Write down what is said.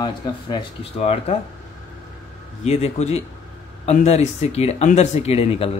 आज का फ्रेश किश्तवाड़ का। ये देखो जी, अंदर इससे कीड़े, अंदर से कीड़े निकल रहे।